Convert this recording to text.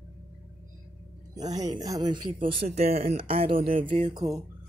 I hate having people sit there and idle their vehicle.